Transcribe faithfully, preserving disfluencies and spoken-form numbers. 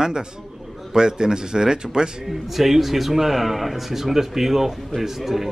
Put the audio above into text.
Demandas, pues tienes ese derecho, pues. Si, hay, si es una, si es un despido, este.